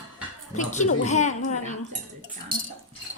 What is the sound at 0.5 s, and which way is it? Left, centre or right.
A woman's voice, left.